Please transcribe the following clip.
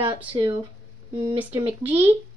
Out to Mr. McG.